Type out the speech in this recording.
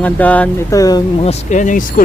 Daan. Ito yung mga, yan yung school.